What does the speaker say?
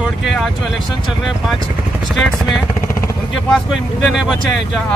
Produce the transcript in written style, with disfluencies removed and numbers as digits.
छोड़ के आज जो इलेक्शन चल रहे हैं 5 स्टेट्स में, उनके पास कोई मुद्दे नहीं बचे हैं।